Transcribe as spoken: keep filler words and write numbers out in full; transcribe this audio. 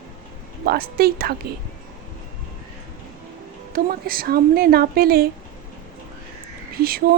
বাজতেই থাকে। তোমাকে সামনে না পেলে ভীষণ।